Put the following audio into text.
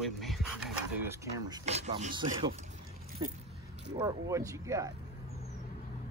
With me, I have to do this camera stuff by myself. You work with what you got.